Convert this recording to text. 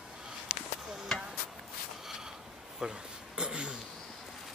Bueno.